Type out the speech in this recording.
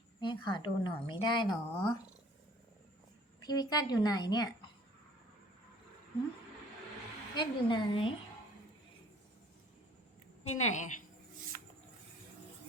แม่ขอดูหน่อยไม่ได้หรอ พี่วิกัสอยู่ไหนเนี่ย หืม แม่อยู่ไหน ไปไหนอะ